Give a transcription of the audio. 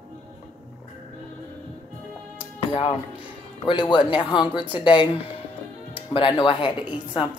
Y'all really wasn't that hungry today, but I know I had to eat something.